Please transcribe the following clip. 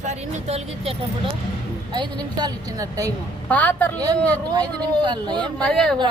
Sir, ఇల్లు తొలగించేటప్పుడు 5 నిమిషాలు ఇచ్చిన టైము. పాత్రలు, 5 నిమిషాల్లో.